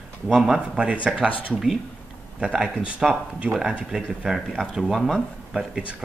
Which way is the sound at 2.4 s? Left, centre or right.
Centre.